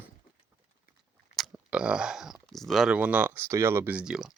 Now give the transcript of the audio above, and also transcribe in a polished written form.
Зараз вона стояла без діла.